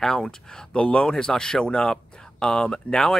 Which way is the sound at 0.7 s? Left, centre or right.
Left.